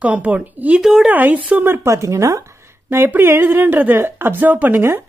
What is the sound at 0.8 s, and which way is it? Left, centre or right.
Speech, centre.